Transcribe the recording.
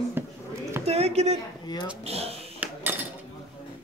Taking it. Yep.